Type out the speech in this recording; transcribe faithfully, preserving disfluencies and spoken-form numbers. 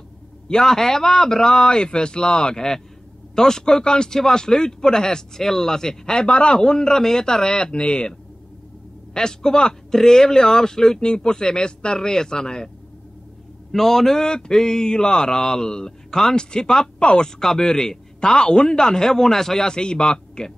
Ja, det var bra i förslag här. Då skulle kanske vara slut på det här ställasi. Här är bara hundra meter rätt ner. Det skulle vara trevlig avslutning på semesterresan här. Nå nu pylar all. Kanske pappa Oskar börja. Ta undan huvudena så jag ser backe.